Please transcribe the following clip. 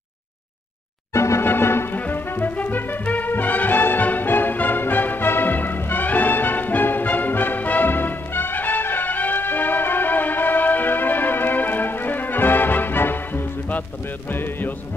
Tu sei fatta per me, io sono.